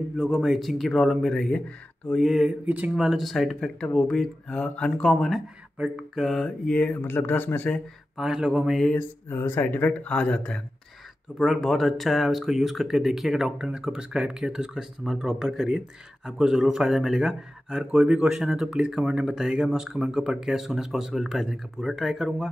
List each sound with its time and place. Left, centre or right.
0.2 s speech: centre
2.1 s speech: centre
2.6 s speech: right
3.0 s speech: centre
3.8 s mantra: centre
5.1 s speech: centre
6.1 s mantra: centre
6.9 s speech: left
8.2 s speech: centre
8.9 s speech: left
11.3 s speech: centre